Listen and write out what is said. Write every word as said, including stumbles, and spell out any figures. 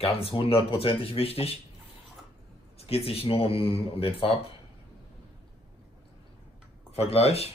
ganz hundertprozentig wichtig. Es geht sich nur um, um den Farbvergleich.